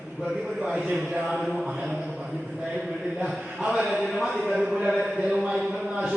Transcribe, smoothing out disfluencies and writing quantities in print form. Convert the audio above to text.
പെറുക്കി വായിച്ചേ കുട്ടികളാമനോ അഹനൊക്കെ പറഞ്ഞു. എന്തായാലും വേണ്ടില്ല. അവരെ ജലമായി ജലവുമായി.